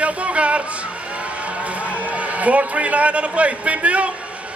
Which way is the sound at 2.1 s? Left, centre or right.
Right.